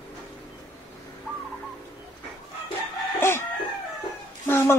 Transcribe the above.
Mamang.